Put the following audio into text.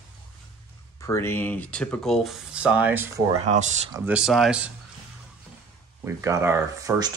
Pretty typical size for a house of this size. We've got our first